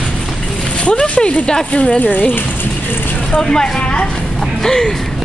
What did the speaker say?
We'll just make the documentary. Of my ass?